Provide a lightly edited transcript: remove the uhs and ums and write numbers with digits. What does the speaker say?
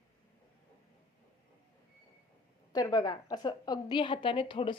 तर बघा, असं अगदी हाताने थोडंसं.